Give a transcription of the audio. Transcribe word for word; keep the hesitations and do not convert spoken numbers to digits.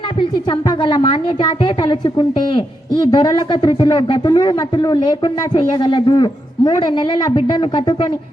పిలిచి చంపగల మాన్యజాతే తలుచుకుంటే ఈ దొరలక త్రుటిలో గతులు మతులు లేకుండా చేయగలదు. మూడు నెలల బిడ్డను కట్టుకొని.